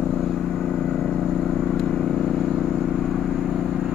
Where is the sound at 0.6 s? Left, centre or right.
Centre.